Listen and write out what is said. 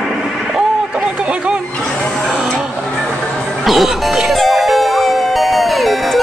Oh, come on, come on, come on.